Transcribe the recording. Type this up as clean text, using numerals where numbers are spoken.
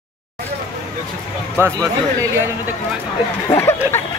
बस बस बस। ले लिया।